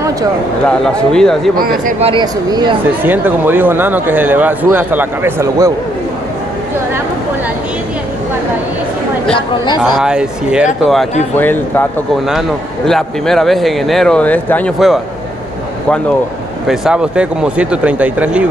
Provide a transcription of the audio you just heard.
Mucho. La subida, sí, porque van a hacer varias subidas. Se siente, como dijo Nano, que se le va, sube hasta la cabeza los huevos. Lloramos por la Lidia y cuando ahí hicimos el La promesa. Ah, es cierto, aquí fue el trato con Nano. La primera vez en enero de este año fue, va, cuando pesaba usted como 133 libras.